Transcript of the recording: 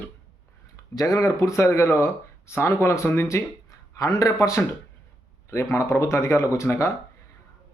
జగన్ గారు పూర్తిస్థాయిలో సానుకూలంగా స్పందించి 100% రేపు మన ప్రభుత్వ అధికారంలోకి వచ్చినాక.